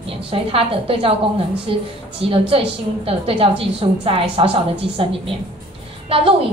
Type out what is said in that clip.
面，所以它的对焦功能是集了最新的对焦技术在小小的机身里面。那录影。